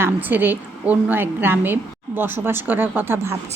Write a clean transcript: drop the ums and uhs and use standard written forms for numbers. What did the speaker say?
ছেড়ে অন্য এক গ্রামে বসবাস করার কথা ভাবছে।